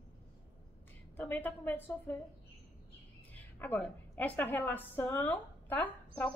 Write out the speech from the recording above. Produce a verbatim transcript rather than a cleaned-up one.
Também tá com medo de sofrer. Agora, esta relação, tá? Para